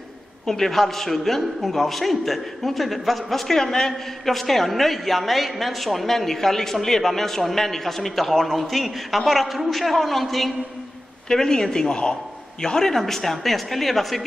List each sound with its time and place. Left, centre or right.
0.5 s a man's voice: centre
11.2 s a man's voice: centre